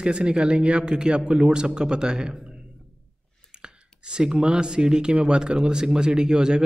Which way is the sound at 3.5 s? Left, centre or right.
Centre.